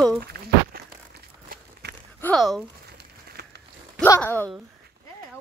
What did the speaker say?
Whoa. Whoa. Whoa.